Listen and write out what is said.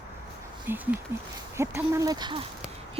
นี่นี่นี่เห็ดทั้งนั้นเลยค่ะ